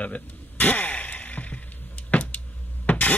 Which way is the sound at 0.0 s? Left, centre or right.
Left.